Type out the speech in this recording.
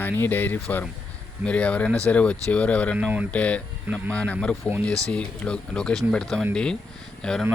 Nani dairy farm. మీరు ఎవరైనా సరే వచ్చేవారు ఎవరైనా ఉంటే మా నెంబర్కి ఫోన్ చేసి లొకేషన్ పెడతామండి. ఎవరైనా.